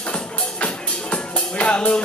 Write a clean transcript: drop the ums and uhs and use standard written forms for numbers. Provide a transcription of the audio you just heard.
We got Lou.